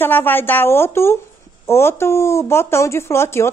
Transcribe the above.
Ela vai dar outro botão de flor aqui,